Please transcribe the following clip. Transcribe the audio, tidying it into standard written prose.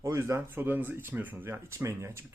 O yüzden sodanızı içmiyorsunuz. Yani içmeyin yani. Hiçbir